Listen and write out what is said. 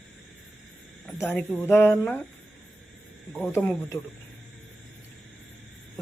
దానికి ఉదాహరణ గౌతమ బుద్ధుడు.